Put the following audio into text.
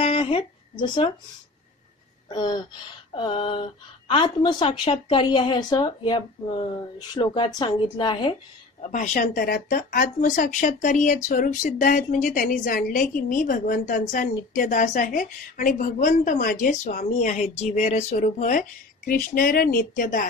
आहेत? जसं आत्मसाक्षात्कारी आहे असं या श्लोकात सांगितलं आहे भाषांतरात. तर आत्मसाक्षात्कारी आहेत, स्वरूप सिद्ध आहेत, म्हणजे त्यांनी जाणले की मी भगवंतांचा नित्यदास आहे आणि भगवंत माझे स्वामी आहेत. जीवेर स्वरूप होय कृष्णेर नित्यदास.